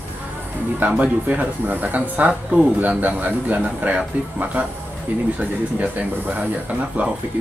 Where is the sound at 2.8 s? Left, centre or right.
Right.